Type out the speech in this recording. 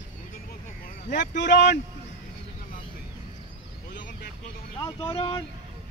Left 2 run. Now Toran.